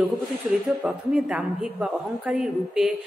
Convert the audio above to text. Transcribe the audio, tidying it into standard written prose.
রঘুপতি চরিত্র প্রথমে দাম্ভিক বা অহংকারী রূপে।